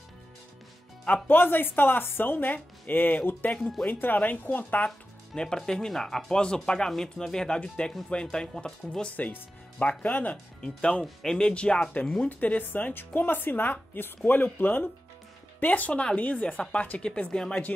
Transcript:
Após a instalação, né, o técnico entrará em contato, né, para terminar. Após o pagamento, na verdade, o técnico vai entrar em contato com vocês. Bacana? Então, é imediato, é muito interessante. Como assinar? Escolha o plano, personalize essa parte aqui para eles ganhar mais dinheiro.